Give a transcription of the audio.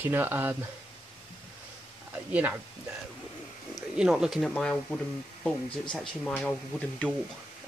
Looking at, you know, you're not looking at my old wooden balls, it was actually my old wooden door.